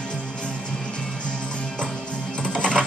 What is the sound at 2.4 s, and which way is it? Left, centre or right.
Music, left.